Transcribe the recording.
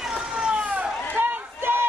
Penn State!